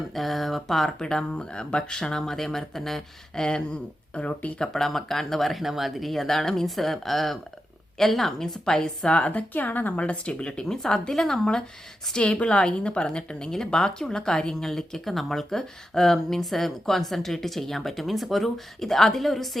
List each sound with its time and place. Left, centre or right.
0.1 s speech: centre
1.0 s a woman's voice: left
4.2 s speech: left
4.6 s a woman's voice: centre
8.6 s a woman's voice: centre
9.0 s speech: left
9.5 s a woman's voice: left
10.0 s a woman's voice: left
12.1 s a woman's voice: left; by 19.5 s centre